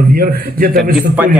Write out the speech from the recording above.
Вверх, где-то высоту.